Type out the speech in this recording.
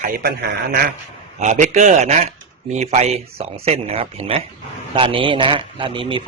ไขปัญหานะเบรกเกอร์นะ มีไฟ2เส้นนะครับ เห็นไหมด้านนี้นะด้านนี้มีไฟ